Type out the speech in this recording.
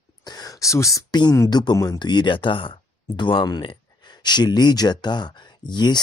Suspin după mântuirea Ta, Doamne, și legea Ta este.